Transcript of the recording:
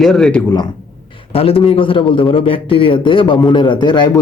Reticulum. তাহলে তুমি এই কথাটা বলতে পারো, ব্যাকটেরিয়াতে বা মোনেরাতে।